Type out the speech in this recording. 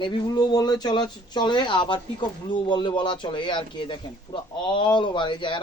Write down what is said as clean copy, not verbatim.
Navy blue বললে চলে, আবার পিকক ব্লু বললে বলা চলে, এই আর কি। দেখেন পুরো অল ওভার এই যে।